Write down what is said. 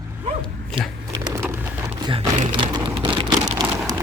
Gel. Gel gel gel.